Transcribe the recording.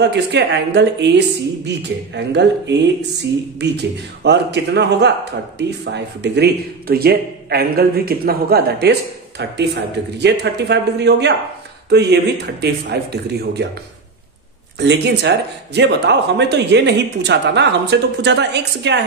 किसके, angle ACB के, angle ACB के, और कितना होगा 35 डिग्री। तो ये एंगल भी कितना होगा, that is 35 degree. ये 35 डिग्री हो गया तो ये भी 35 डिग्री हो गया। लेकिन सर ये बताओ, हमें तो ये नहीं पूछा था ना, हमसे तो पूछा था x क्या है।